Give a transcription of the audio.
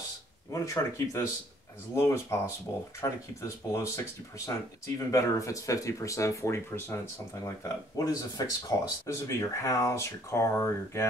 You want to try to keep this as low as possible. Try to keep this below 60%. It's even better if it's 50%, 40%, something like that. What is a fixed cost? This would be your house, your car, your gas.